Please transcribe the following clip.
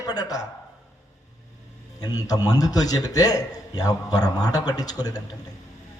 చెప్పాడట. ఇంతమందితో చెబితే ఎవ్వరి మాట పట్టించుకోలేదంటండి.